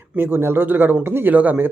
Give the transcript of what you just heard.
మీకు నెల రోజులు గడువు ఉంటుంది. ఈలోగా మిగతా.